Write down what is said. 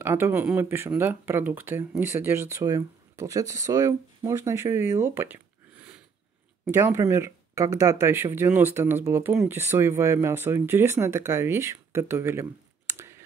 А то мы пишем, да, продукты не содержат сою. Получается, сою можно еще и лопать. Я, например, когда-то еще в 90-е у нас было, помните, соевое мясо. Интересная такая вещь, готовили.